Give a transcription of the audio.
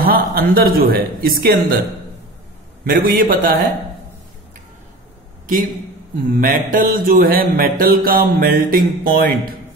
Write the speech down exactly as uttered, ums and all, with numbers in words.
यहां अंदर जो है, इसके अंदर मेरे को ये पता है कि मेटल जो है, मेटल का मेल्टिंग पॉइंट।